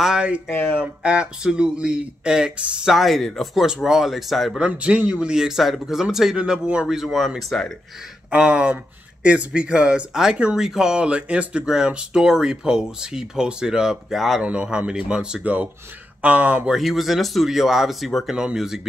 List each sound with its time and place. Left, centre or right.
0.5 s speech: left
0.7 s speech: right
2.9 s speech: centre
4.6 s speech: right
7.1 s speech: centre
8.3 s speech: right
11.0 s speech: right
14.1 s speech: centre
14.4 s speech: right
15.4 s speech: right
16.7 s speech: centre
18.3 s speech: centre